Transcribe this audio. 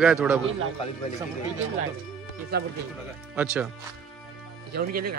है थोड़ा बहुत. अच्छा. घेऊन गेले.